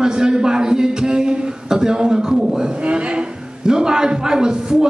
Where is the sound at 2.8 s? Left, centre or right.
Right.